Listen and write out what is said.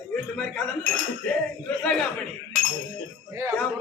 இந்த மாதிரி கதை.